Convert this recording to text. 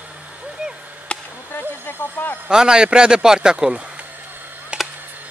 Nu treceți de copac! Ana, e prea departe acolo.